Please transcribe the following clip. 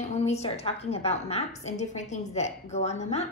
When we start talking about maps and different things that go on the map,